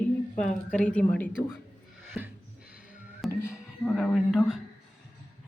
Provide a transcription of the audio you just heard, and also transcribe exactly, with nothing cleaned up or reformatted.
ಪ ಖರೀದಿ ಮಾಡಿದ್ದು. ನೋಡಿ, ಇವಾಗ ವಿಂಡೋ.